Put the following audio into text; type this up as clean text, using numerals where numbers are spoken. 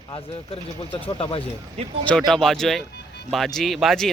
आज करंजेपूलचा छोटा भाजी आहे. छोटा बाजू आहे. बाजी बाजी.